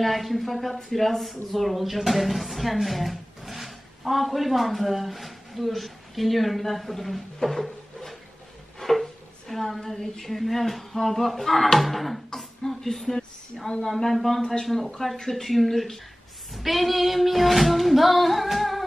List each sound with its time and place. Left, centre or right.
0.0 s a woman's voice: centre
7.3 s a sound: centre
8.7 s a woman's voice: centre
14.4 s a woman's voice: centre